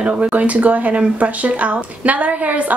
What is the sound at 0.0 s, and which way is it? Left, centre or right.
A woman's voice, right.